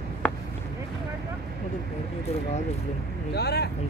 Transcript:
उधर।